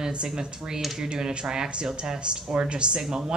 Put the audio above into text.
and sigma 3 if you're doing a triaxial test, or just sigma 1.